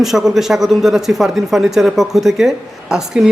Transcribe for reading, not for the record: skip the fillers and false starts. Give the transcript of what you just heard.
সকলকে স্বাগতম জানাচ্ছি ফারদিন ফার্নিচারের পক্ষ থেকে। আজকে নিয়ে